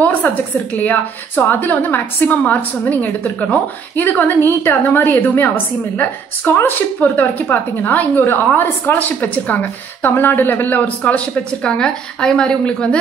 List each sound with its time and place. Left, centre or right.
0.7 s a woman's voice: left